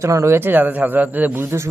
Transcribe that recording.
রয়েছে, যাতে ছাত্রছাত্রীদের বুঝতে।